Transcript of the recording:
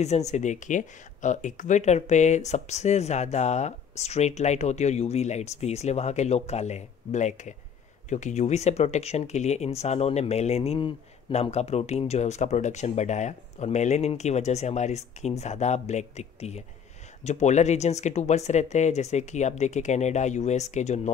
Reason से देखिए, equator पे सबसे ज़्यादा स्ट्रेट लाइट होती है और यूवी लाइट्स भी, इसलिए वहाँ के लोग काले हैं, ब्लैक है, क्योंकि यूवी से प्रोटेक्शन के लिए इंसानों ने मेलेनिन नाम का प्रोटीन जो है उसका प्रोडक्शन बढ़ाया और मेलेनिन की वजह से हमारी स्किन ज़्यादा ब्लैक दिखती है। जो पोलर रीजन्स के टूवर्ड्स रहते हैं, जैसे कि आप देखिए कनाडा, यूएस के जो।